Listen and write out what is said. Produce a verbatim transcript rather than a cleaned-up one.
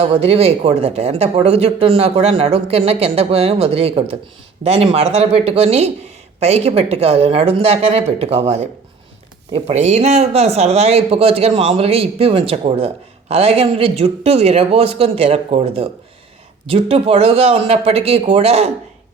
వదిలివేయకూడదట. ఎంత పొడుగు జుట్టు ఉన్నా కూడా నడుము కింద కింద వదిలేయకూడదు. దాన్ని మడతలు పెట్టుకొని పైకి పెట్టుకోవాలి, నడుము దాకానే పెట్టుకోవాలి. ఎప్పుడైనా సరదాగా ఇప్పుకోవచ్చు కానీ మామూలుగా ఇప్పి ఉంచకూడదు. అలాగే జుట్టు విరబోసుకొని తిరగకూడదు. జుట్టు పొడవుగా ఉన్నప్పటికీ కూడా.